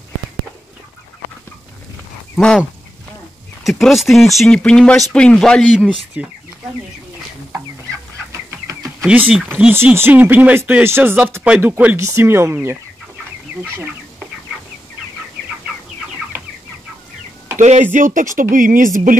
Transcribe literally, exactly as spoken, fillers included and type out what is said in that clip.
Мам, ты просто ничего не понимаешь по инвалидности. Ну, конечно, ничего не понимаю. Если ничего, ничего не понимаешь, то я сейчас завтра пойду к Ольге Семеновне. Зачем? То я сделаю так, чтобы мне заболевание.